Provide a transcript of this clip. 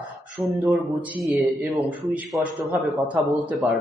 সুন্দর গুছিয়ে এবং সুস্পষ্টভাবে কথা বলতে পারবে।